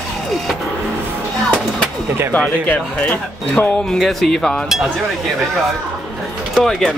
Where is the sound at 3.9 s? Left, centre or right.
Centre.